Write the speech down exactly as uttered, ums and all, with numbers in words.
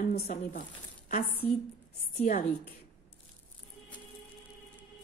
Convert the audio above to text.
المصلبة، acide stéarique.